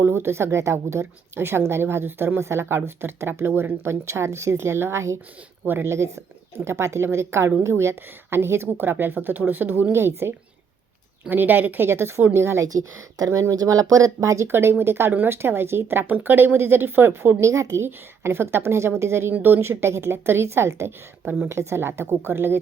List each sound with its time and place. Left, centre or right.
0.0 s a woman's voice: right
12.6 s a woman's voice: right